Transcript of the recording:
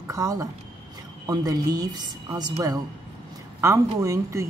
Color on the leaves as well. I'm going to